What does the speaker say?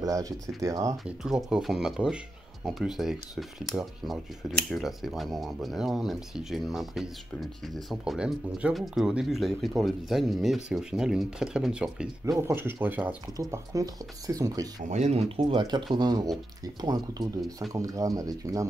Câblage, etc. Il est toujours prêt au fond de ma poche. En plus, avec ce flipper qui marche du feu de Dieu, là, c'est vraiment un bonheur, hein. Même si j'ai une main prise, je peux l'utiliser sans problème. Donc j'avoue qu'au début, je l'avais pris pour le design, mais c'est au final une très très bonne surprise. Le reproche que je pourrais faire à ce couteau, par contre, c'est son prix. En moyenne, on le trouve à 80 €. Et pour un couteau de 50 grammes avec une lame